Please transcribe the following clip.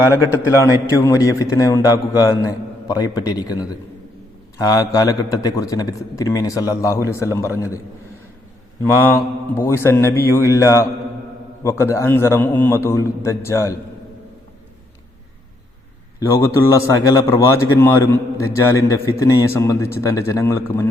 കാലഘട്ടത്തിലാണ് ഏറ്റവും വലിയ ഫിത്ന ഉണ്ടാകുക എന്ന് പറയപ്പെട്ടിരിക്കുന്നത്. ആ കാലഘട്ടത്തെക്കുറിച്ച് നബി തിരുമേനി സല്ലല്ലാഹു അലൈഹി വസല്ലം പറഞ്ഞത്, മാ ബുഇസ നബിയു ഇല്ലാ വഖദ് അൻസറ ഉമ്മത്തുൽ ദജ്ജാൽ. ലോകത്തുള്ള സകല പ്രവാചകന്മാരും ദജ്ജാലിന്റെ ഫിത്നയെ സംബന്ധിച്ച് തന്റെ ജനങ്ങൾക്ക്